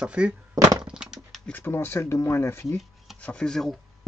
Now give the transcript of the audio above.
Ça fait l'exponentielle de moins l'infini, ça fait 0.